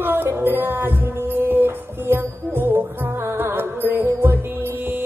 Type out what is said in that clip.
เป็นราชินีเคียงคู่ข้างเรวดี